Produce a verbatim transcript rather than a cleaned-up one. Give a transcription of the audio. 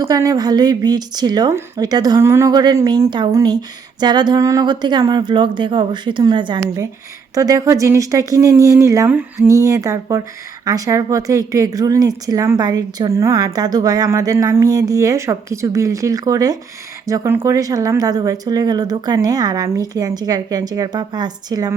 দোকানে ভালোই ভিড় ছিল। এটা ধর্মনগরের মেইন টাউনেই। যারা ধর্মনগর থেকে আমার ব্লগ দেখো অবশ্যই তোমরা জানবে। তো দেখো জিনিসটা কিনে নিয়ে নিলাম, নিয়ে তারপর আসার পথে একটু এগরোল নিচ্ছিলাম বাড়ির জন্য। আর দাদুভাই আমাদের নামিয়ে দিয়ে সব কিছু বিল টিল করে যখন করে সারলাম, দাদুভাই চলে গেল দোকানে, আর আমি ক্রিয়াঞ্চিকার ক্রিয়াঞ্চিকার পাপা আসছিলাম।